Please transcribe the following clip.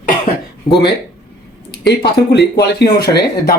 গোমেদ। এই পাথরগুলি কোয়ালিটি অনুসারে দাম।